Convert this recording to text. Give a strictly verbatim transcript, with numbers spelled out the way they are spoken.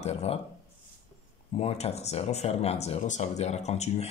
Intervalle moins quatre zéro, fermé عند zéro, ça veut dire continue.